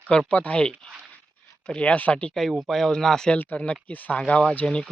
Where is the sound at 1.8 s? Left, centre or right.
Left.